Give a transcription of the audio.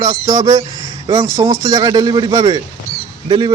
আসতে হবে এবং সমস্ত জায়গায় ডেলিভারি পাবে। ডেলিভারি।